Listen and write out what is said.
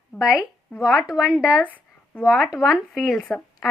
By what one does, what one feels.